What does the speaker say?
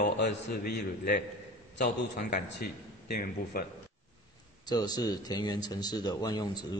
24V Relay、照度传感器、电源部分。这是田园城市的万用植入。